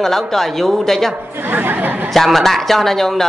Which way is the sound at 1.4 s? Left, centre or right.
Right.